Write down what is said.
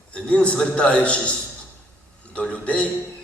Він, звертаючись до людей,